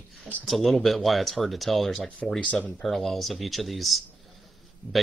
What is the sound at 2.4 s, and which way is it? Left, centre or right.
Speech, left.